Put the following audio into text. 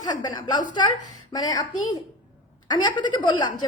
থাকবে না ব্লাউজটার। মানে আমি আপনাদেরকে বললাম যে।